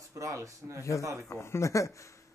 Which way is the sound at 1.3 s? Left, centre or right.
Left.